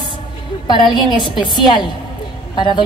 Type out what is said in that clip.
Para alguien especial, para doña